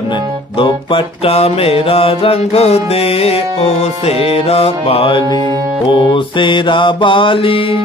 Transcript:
दुपट्टा मेरा रंग दे ओ शेरा बाली, ओ शेरा बाली।